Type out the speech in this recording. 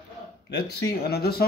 Let's see another sum.